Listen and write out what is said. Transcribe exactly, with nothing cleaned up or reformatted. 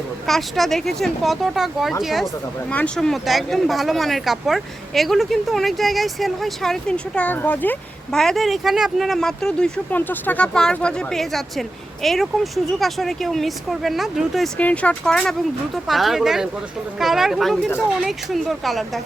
কাজটা দেখেছেন কতটা গর্জিয়াস, মানসম্মত কাপড় একদম। মানসম্মত, একদম ভালো মানের কাপড়। এগুলো কিন্তু অনেক জায়গায় সেল হয় সাড়ে তিনশো টাকা গজে। ভাইয়াদের এখানে আপনারা মাত্র দুইশো পঞ্চাশ টাকা পার গজে পেয়ে যাচ্ছেন। এইরকম সুযোগ আসলে কেউ মিস করবেন না। দ্রুত স্ক্রিনশট করেন এবং দ্রুত পাঠিয়ে দেন। কালারগুলো দেখেন কত সুন্দর সুন্দর। কালারগুলো কিন্তু অনেক সুন্দর কালার। দেখেন।